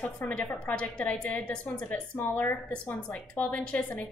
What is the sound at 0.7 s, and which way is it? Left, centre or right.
A woman's voice, left.